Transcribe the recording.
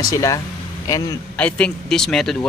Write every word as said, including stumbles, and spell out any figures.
Sila. And I think this method.